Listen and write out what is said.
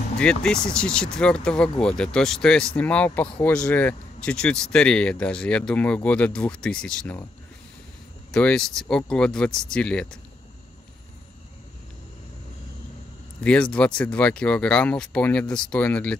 2004 года. То, что я снимал, похоже, чуть-чуть старее даже. Я думаю, года 2000-го. То есть около 20 лет. Вес 22 килограмма, вполне достойно для